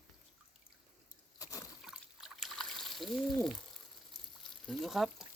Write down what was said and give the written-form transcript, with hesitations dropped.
โอ้ ถึงแล้วครับ